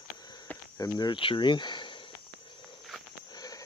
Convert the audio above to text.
am nurturing.